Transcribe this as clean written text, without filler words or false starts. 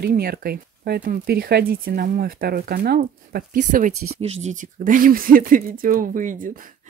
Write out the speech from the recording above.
примеркой. Поэтому переходите на мой второй канал, подписывайтесь и ждите, когда-нибудь это видео выйдет.